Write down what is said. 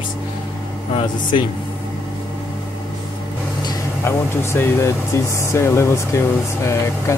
Are the same. I want to say that these level scales can